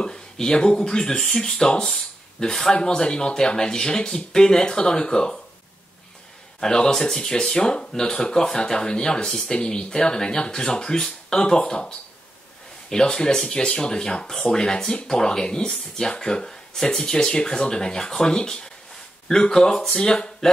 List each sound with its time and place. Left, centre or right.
0.0 s speech: centre
6.6 s speech: centre
12.9 s speech: centre